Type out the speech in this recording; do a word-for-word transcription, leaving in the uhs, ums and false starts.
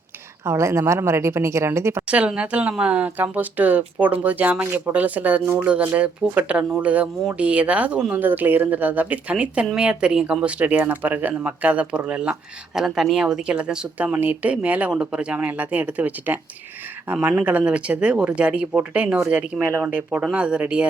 அவ்வளோ. இந்த மாதிரி நம்ம ரெடி பண்ணிக்கிற வேண்டியது. இப்போ சில நேரத்தில் நம்ம கம்போஸ்ட்டு போடும்போது ஜாமாங்க போடல சில நூலுகள், பூ கட்டுற நூலுகள், மூடி ஏதாவது ஒன்று வந்து அதுக்குள்ளே இருந்துடுது. அது அப்படியே தனித்தன்மையாக தெரியும் கம்போஸ்ட் ரெடியான பிறகு. அந்த மக்காத பொருள் எல்லாம் அதெல்லாம் தனியாக ஒதுக்கி எல்லாத்தையும் சுத்தம் பண்ணிவிட்டு மேலே கொண்டு போகிற ஜாமான் எல்லாத்தையும் எடுத்து வச்சுட்டேன். மண் கலந்து வச்சது ஒரு ஜடிக்கு போட்டுட்டு இன்னொரு ஜடிக்கு மேலே கொண்டு போய் போடணும். அது ரெடியாக.